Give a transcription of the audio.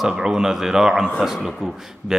70 ذراعا فاسلکوه.